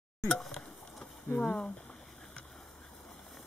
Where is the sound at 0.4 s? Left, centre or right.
Centre.